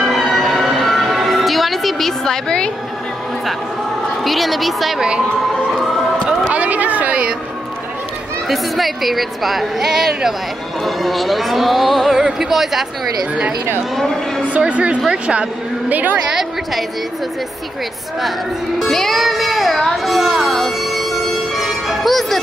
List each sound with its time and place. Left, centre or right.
0.0 s music: centre
4.2 s a woman's voice: centre
6.5 s a sound: right
8.5 s a woman's voice: centre
10.8 s a woman's voice: centre
13.9 s a man's voice: centre
14.7 s a woman's voice: right
15.9 s a woman's voice: right
16.3 s a woman's voice: centre
18.8 s music: centre